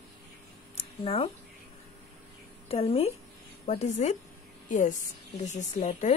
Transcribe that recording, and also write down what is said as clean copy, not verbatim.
Now tell me, what is it? Yes, this is letter.